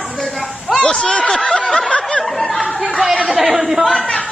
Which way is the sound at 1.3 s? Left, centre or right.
Centre.